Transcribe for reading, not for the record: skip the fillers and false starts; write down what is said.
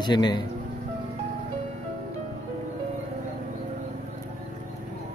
Sini.